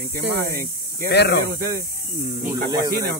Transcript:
¿En qué más? ¿En qué perro? Ustedes? Aguacines.